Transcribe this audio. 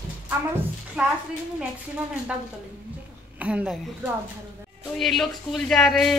ଆମର କ୍ଲାସରେ ହିଁ ମ୍ୟାକ୍ସିମମ୍ ହେନ୍ତା ବୋତଲ ଜାଣିଛ ତ? ହେନ୍ତା। ପୁରା ଅଧା ଅଧା। तो ये लोग स्कूल जा रहे।